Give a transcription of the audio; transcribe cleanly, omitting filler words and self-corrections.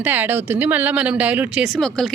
Add అవుతుంది. మళ్ళీ మనం డైల్యూట్ చేసి మొక్కలకి.